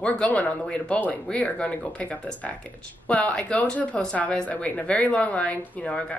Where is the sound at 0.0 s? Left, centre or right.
Centre.